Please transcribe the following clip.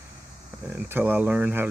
Until I learn how to